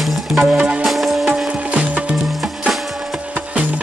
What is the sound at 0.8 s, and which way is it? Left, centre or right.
Music, centre.